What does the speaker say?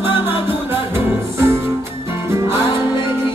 Mama duna luz.